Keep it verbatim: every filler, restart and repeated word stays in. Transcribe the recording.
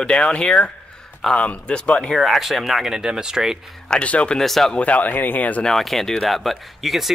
Down here, um, this button here, actually I'm not gonna demonstrate. I just opened this up without any hands and now I can't do that. But you can see